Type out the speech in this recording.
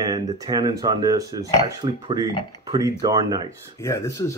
And the tannins on this is actually pretty, pretty darn nice. Yeah, this is